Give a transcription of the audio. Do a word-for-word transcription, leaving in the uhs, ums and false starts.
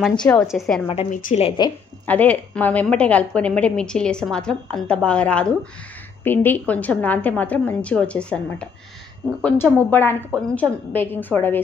మంచిగా వచ్చేస్తాయి అనమాట మిర్చీలు అయితే. అదే మనం ఎమ్మటే కలుపుకొని ఎమ్మటే మిర్చీలు చేస్తే మాత్రం అంత బాగా రాదు. పిండి కొంచెం నానితే మాత్రం మంచిగా వచ్చేస్తుంది అనమాట. ఇంకా కొంచెం ఉబ్బడానికి కొంచెం బేకింగ్ సోడా వేసి.